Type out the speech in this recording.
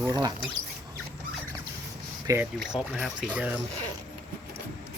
ดูข้างหลัง เพจอยู่ครบนะครับ สีเดิม